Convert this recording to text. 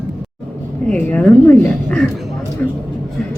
ഏയ്, അതൊന്നുമില്ല.